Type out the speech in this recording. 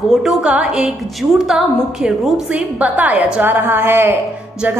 वोटों का एकजुटता मुख्य रूप से बताया जा रहा है। जगह।